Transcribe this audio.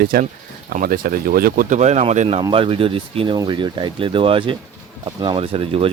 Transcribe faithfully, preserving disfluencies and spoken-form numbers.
চান, আমাদের সাথে যোগাযোগ করতে পারেন। আমাদের নাম্বার ভিডিওর স্ক্রিন এবং ভিডিও টাইটেলে দেওয়া আছে, আপনারা আমাদের সাথে যোগাযোগ।